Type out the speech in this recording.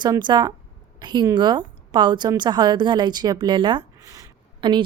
चमचा हिंग, पाव चमचा हळद घालायची आपल्याला आणि.